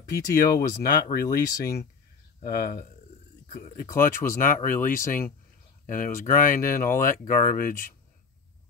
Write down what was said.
PTO was not releasing, clutch was not releasing, and it was grinding, all that garbage.